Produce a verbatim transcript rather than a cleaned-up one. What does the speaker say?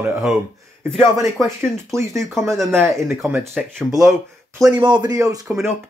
At home. If you don't have any questions, please do comment them there in the comment section below. Plenty more videos coming up.